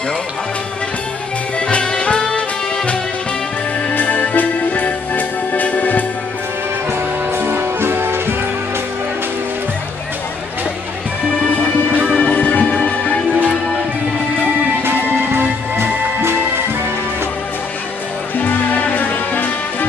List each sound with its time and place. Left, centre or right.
1.7 s music: left
3.9 s music: left
7.3 s music: right
12.4 s music: left
12.7 s music: left
14.8 s music: right
18.4 s music: left